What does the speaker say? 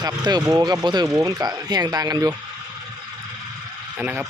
ครับเทอร์โบกับบ่เทอร์โบมันก็แห้งต่างกันอยู่ นะครับ